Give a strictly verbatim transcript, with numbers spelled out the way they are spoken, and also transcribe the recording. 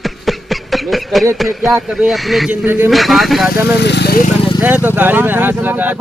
मिस्त्री थे क्या कभी अपनी जिंदगी में? बाप दादा में मिस्त्री बने थे तो गाड़ी में हाथ लगा।